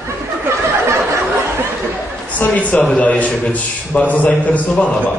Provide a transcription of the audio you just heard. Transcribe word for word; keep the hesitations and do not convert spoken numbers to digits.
Samica wydaje się być bardzo zainteresowana wami.